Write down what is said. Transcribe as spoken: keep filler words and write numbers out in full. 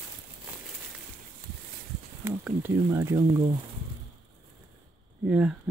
Welcome to my jungle. Yeah.